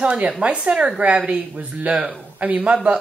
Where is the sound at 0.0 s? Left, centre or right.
Right.